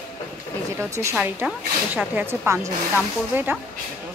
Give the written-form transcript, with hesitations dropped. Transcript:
এই যেটা হচ্ছে শাড়িটা, এর সাথে আছে পাঞ্জাবি। দাম পড়বে এটা?